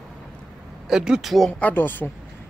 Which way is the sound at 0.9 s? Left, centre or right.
Centre.